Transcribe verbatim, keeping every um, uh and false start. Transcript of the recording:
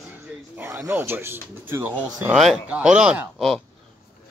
I know, but to the whole season. All right, hold on. Oh.